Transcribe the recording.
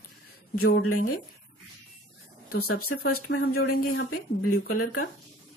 जोड़ लेंगे। तो सबसे फर्स्ट में हम जोड़ेंगे यहाँ पे ब्लू कलर का।